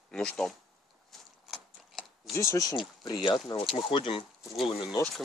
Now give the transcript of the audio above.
Ну что, здесь очень приятно. Вот мы ходим голыми ножками.